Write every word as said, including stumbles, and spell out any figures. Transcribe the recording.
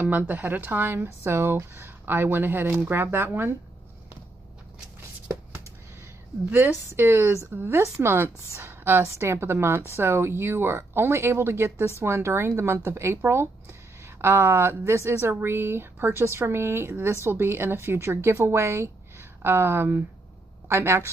A month ahead of time, so I went ahead and grabbed that one. This is this month's uh, stamp of the month, so you are only able to get this one during the month of April. Uh, this is a repurchase for me. This will be in a future giveaway. Um, I'm actually